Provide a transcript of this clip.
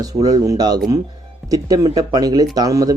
சூழல் உண்டாகும். திட்டமிட்ட பணிகளில் தாமதம்.